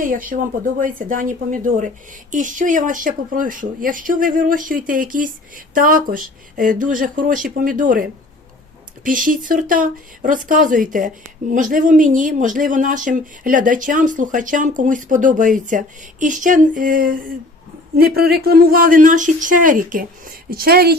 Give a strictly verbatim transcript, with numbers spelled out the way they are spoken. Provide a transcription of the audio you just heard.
Якщо вам подобаються дані помідори. І що я вас ще попрошу, якщо ви вирощуєте якісь також е, дуже хороші помідори, пишіть сорта, розказуйте, можливо, мені, можливо, нашим глядачам, слухачам комусь сподобаються. І ще е, не прорекламували наші черіки. Чері.